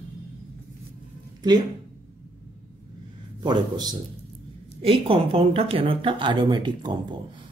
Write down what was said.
Clear? পরের question, এই কম্পাউন্ডটা কেন একটা অ্যারোমেটিক কম্পাউন্ড?